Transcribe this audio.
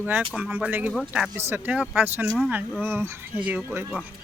Sugar কমাব লাগিব, তাৰপিছতহে অপাৰেশ্যনো আৰু হেৰিও কৰিব।